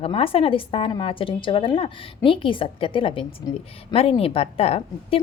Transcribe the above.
మాఘమాస నది స్నానం ఆచరించు వలన నీకు ఈ సద్గతి లభించింది. మరి నీ భర్త నిత్యం